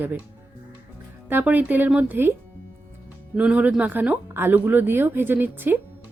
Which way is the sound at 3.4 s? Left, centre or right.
Right.